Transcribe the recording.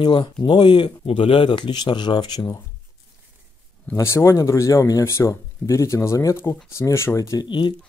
Но и удаляет отлично ржавчину. На сегодня, друзья, у меня все. Берите на заметку, смешивайте и